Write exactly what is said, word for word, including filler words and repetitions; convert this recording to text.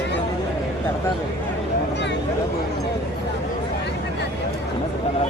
పెడతారు.